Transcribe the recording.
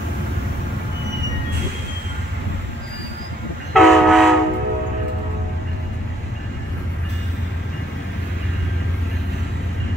(no speech)